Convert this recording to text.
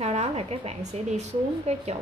Sau đó là các bạn sẽ đi xuống cái chỗ.